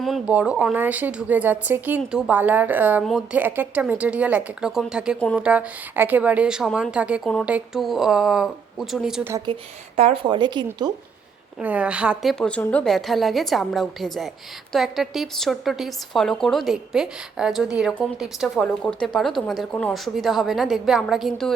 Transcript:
যেমন বড় অনায়াসেই ঢুকে যাচ্ছে, কিন্তু বালার মধ্যে এক একটা মেটেরিয়াল এক এক রকম থাকে, কোনোটা একেবারে সমান থাকে, কোনোটা একটু উঁচু নিচু থাকে। তার ফলে কিন্তু হাতে প্রচণ্ড ব্যথা লাগে, চামড়া উঠে যায়। তো একটা টিপস, ছোট্ট টিপস ফলো করো, দেখবে যদি এরকম টিপসটা ফলো করতে পারো তোমাদের কোনো অসুবিধা হবে না। দেখবে আমরা কিন্তু।